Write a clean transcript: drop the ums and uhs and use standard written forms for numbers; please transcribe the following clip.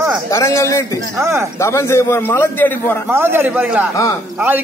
கரங்கள் நீட்டி தபம் செய்ய போறேன். மலை தேடி போறேன். மலை தேடி போறீங்களா?